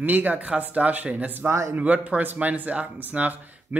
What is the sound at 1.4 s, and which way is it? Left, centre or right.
Speech, right.